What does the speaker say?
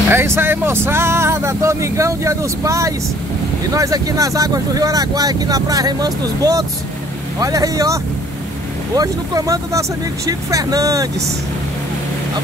É isso aí, moçada, domingão, Dia dos Pais. E nós aqui nas águas do Rio Araguaia, aqui na Praia Remanso dos Botos. Olha aí, ó. Hoje no comando do nosso amigo Chico Fernandes.